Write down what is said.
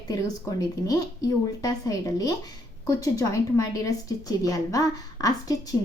ತಿರುಗಿಸ್ಕೊಂಡಿದ್ದೀನಿ. ಈ ಉಲ್ಟಾ ಸೈಡಲ್ಲಿ ಕುಚ್ಚು ಜಾಯಿಂಟ್ ಮಾಡಿರೋ ಸ್ಟಿಚ್ ಇದೆಯಲ್ವಾ, ಆ ಸ್ಟಿಚ್ಚಿಂದ.